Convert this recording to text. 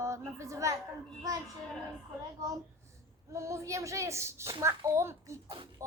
No wyzywałem, tam wyzywałem się moim kolegą. No mówiłem, że jest szmaą i k***ą.